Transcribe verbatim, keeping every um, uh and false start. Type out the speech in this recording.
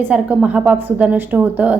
सारखं महापापसुद्धा नष्ट होतं.